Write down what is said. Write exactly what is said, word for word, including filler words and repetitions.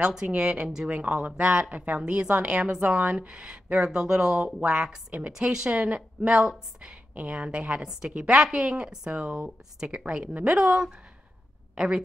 Melting it and doing all of that. I found these on Amazon. They're the little wax imitation melts, and they had a sticky backing, so stick it right in the middle. Everything.